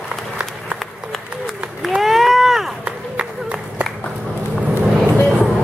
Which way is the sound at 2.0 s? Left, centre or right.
Centre.